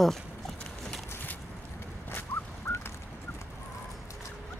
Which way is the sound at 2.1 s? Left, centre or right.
Left.